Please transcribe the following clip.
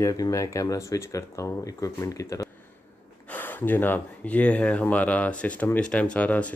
अभी मैं camera switch करता हूँ इक्विपमेंट की तरफ। जनाब ये है हमारा सिस्टम। इस टाइम सारा।